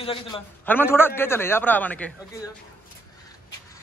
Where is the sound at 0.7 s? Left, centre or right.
Centre.